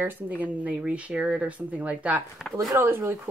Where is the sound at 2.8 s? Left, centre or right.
Right.